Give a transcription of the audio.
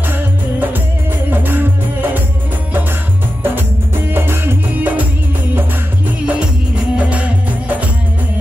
करते हुए तेरी ही उम्मीद की है।